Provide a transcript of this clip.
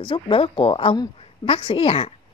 Giúp đỡ của ông, bác sĩ ạ.